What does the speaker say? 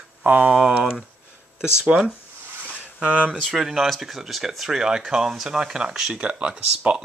On this one, it's really nice because I just get three icons and I can actually get like a spotlight.